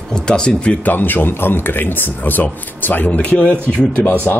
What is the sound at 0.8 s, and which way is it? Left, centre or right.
Speech, left.